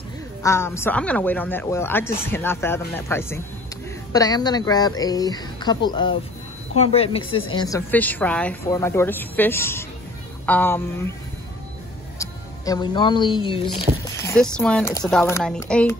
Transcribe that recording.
So I'm going to wait on that oil. I just cannot fathom that pricing. But I am going to grab a couple of cornbread mixes and some fish fry for my daughter's fish. And we normally use this one. It's $1.98.